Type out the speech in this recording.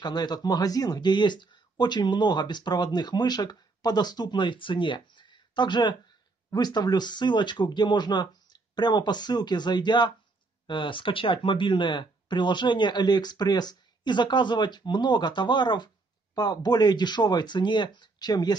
На этот магазин, где есть очень много беспроводных мышек по доступной цене. Также выставлю ссылочку, где можно прямо по ссылке зайдя, скачать мобильное приложение AliExpress и заказывать много товаров по более дешевой цене, чем если.